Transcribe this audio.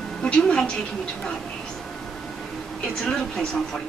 Would you mind taking me to Rodney's? It's a little place on 40.